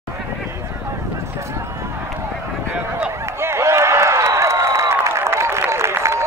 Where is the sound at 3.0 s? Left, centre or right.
Right.